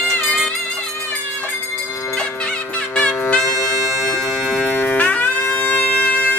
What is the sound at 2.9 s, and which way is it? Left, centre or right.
Music, centre.